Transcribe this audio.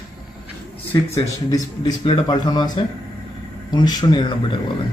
6S, ডিসপ্লেটা পাল্টানো আছে, 1999 টাকা পাবেন।